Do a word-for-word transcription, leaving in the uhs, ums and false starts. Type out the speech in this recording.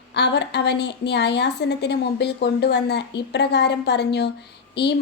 അവർ അവനെ ന്യായാസനത്തിന് മുമ്പിൽ കൊണ്ടുവന്ന് ഇപ്രകാരം പറഞ്ഞു: ഈ.